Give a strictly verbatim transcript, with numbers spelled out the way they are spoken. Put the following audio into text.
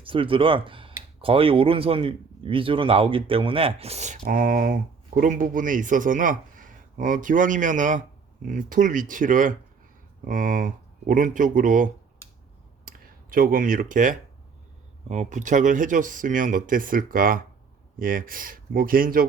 술들은 거의 오른손 위주로 나오기 때문에 어, 그런 부분에 있어서는 어, 기왕이면은 음, 툴 위치를 어, 오른쪽으로 조금 이렇게 어, 부착을 해줬으면 어땠을까. 예, 뭐 개인적으로.